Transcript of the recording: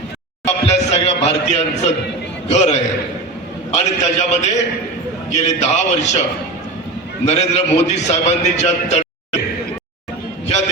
आपल्या सगळ्या भारतीयांचं घर आहे आणि त्याच्यामध्ये गेले 10 वर्ष नरेंद्र मोदी साहेबांनी ज्या ह्या.